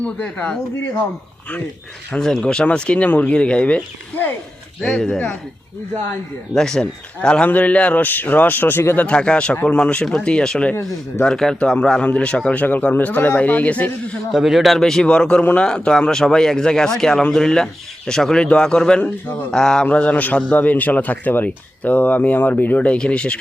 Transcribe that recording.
মুরগিরে খাম। শুনছেন, গোসা মাছ কিনে মুরগির খাইবে। এই যে দেখেন। দেখছেন, আলহামদুলিল্লাহ, রস রসিকতা থাকা সকল মানুষের প্রতি আসলে দরকার। তো আমরা আলহামদুলিল্লাহ সকাল সকাল কর্মস্থলে বাইরে গেছি। তো ভিডিওটা আর বেশি বড় করবো না। তো আমরা সবাই এক জায়গায় আজকে আলহামদুলিল্লাহ। তো সকলেই দোয়া করবেন, আমরা যেন সৎভাবে ইনশাল্লাহ থাকতে পারি। তো আমি আমার ভিডিওটা এখানেই শেষ।